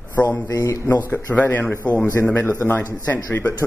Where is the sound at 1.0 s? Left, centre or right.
Left.